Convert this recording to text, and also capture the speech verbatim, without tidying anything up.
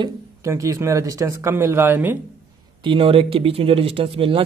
क्योंकि इसमें रेजिस्टेंस कम मिल रहा है हमें, तीन और एक के बीच में जो रेजिस्टेंस मिलना।